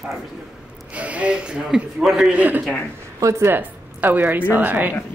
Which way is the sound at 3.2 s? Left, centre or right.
Right.